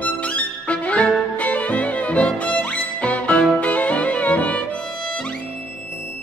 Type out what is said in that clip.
(no speech)